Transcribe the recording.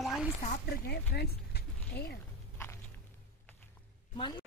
வாங்கி சாப்பிட்ருக்கேன் ஃப்ரெண்ட்ஸ். மண்.